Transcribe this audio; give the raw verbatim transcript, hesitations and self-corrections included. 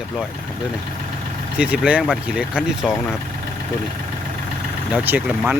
รียบร้อยนะครับเด้อนี่ สี่สิบแรงบัตรขี้เหล็กคันที่สองนะครับ ตัวนี้ เดี๋ยวเช็คน้ำมัน